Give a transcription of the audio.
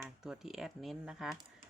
ตัวที่แอดเน้นนะคะ